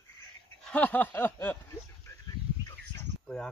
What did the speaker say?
कोई।